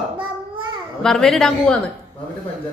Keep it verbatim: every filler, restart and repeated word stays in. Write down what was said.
ബർവേലിടാൻ പോവാന്ന്.